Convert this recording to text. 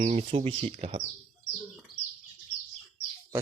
มิตซูบิชิเหรอครับ